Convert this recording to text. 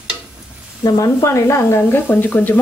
இந்த மண்பானையில் அங்கங்கே கொஞ்சம் கொஞ்சமாக.